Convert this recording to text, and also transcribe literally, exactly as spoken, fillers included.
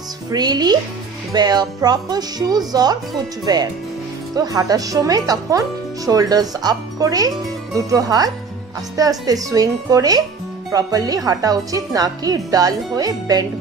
Freely, wear proper shoes or footwear. তো হাঁটার সময় তখন শোল্ডার্স আপ করে দুটো হাত আস্তে আস্তে সুইং করে প্রপারলি হাঁটা উচিত, না কি ডাল হয়ে বেন্ড।